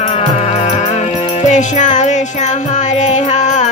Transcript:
Krishna Krishna Hare Hare.